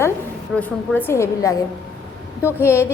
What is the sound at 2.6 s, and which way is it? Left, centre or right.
Speech, centre.